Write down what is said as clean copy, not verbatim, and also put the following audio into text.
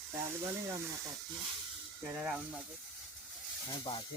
ચાલ બોલિંગ રમ્યા પછી પહેલા રાઉન્ડમાં તો. હા, બહારથી.